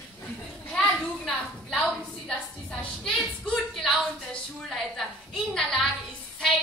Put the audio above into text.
Herr Lugner, glauben Sie, dass dieser stets gut gelaunte Schulleiter in der Lage ist,